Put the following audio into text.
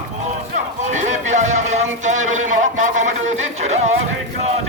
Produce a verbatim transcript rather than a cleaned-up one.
CPIM লংতরাই valley মহকুমা committee দিচ্ছে ডাক।